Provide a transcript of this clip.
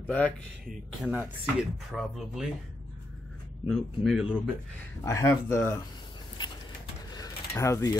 Back, you cannot see it probably. Nope, maybe a little bit. I have the